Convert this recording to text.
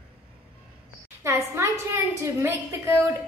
Now it's my turn to make the code.